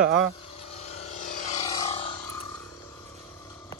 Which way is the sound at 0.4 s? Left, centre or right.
Centre.